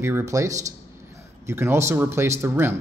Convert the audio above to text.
Be replaced. You can also replace the rim.